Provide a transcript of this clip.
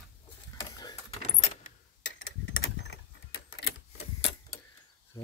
So